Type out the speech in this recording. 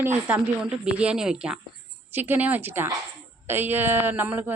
தம்பி கொண்டு பிரியாணி வைக்கான், சிக்கனே வச்சுட்டான். ஐயோ, நம்மளுக்கு.